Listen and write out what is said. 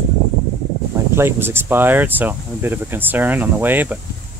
My plate was expired, so a bit of a concern on the way, but